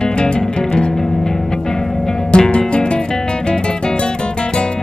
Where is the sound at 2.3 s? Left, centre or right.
Left.